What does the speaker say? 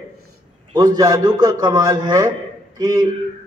उस जादू का कमाल है कि।